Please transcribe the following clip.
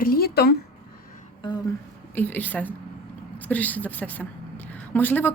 Літом і все. Скоріше за все, все. Можливо,